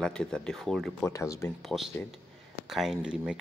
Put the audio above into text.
Alerted that the full report has been posted. Kindly make